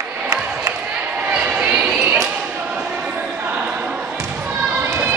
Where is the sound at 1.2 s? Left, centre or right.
Centre.